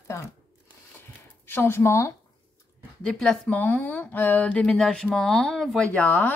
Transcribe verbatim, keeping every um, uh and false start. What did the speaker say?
Changement, déplacement, euh, déménagement, voyage.